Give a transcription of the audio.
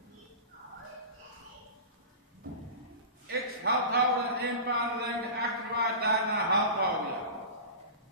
X halt houden, één paardenlengte achterwaarts, daarna halt houden.